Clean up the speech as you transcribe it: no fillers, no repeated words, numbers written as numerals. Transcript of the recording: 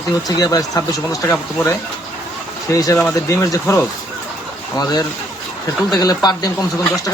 হচ্ছে গিয়ে প্রায় 2650 টাকা পড়ে। সেই হিসাবে আমাদের ডিমের যে খরচ, আমাদের সে তুলতে গেলে পার ডিম কমসে কম 10 টাকা।